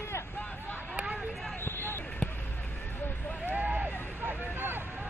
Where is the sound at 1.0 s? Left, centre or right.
Right.